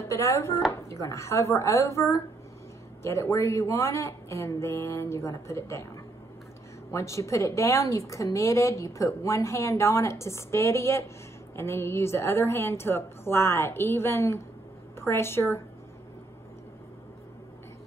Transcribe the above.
Flip it over, you're gonna hover over, get it where you want it, and then you're gonna put it down. Once you put it down, you've committed, you put one hand on it to steady it, and then you use the other hand to apply even pressure.